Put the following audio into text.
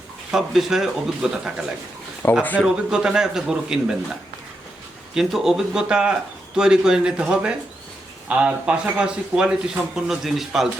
সব বিষয়ে অভিজ্ঞতা থাকা লাগে। আপনার অভিজ্ঞতা নাই, আপনি গরু কিনবেন না, কিন্তু অভিজ্ঞতা তৈরি করে নিতে হবে। আর পাশাপাশি কোয়ালিটি সম্পন্ন জিনিস পালতে।